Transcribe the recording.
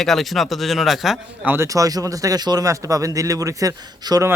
Collection আপনাদের জন্য রাখা। আমাদের 650 টাকা শোরুমে আসতে পারবেন, দিল্লি বুটিক্সের শোরুমে।